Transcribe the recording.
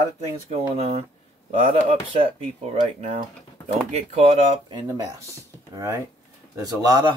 Of things going on. A lot of upset people right now. Don't get caught up in the mess. All right? There's a lot of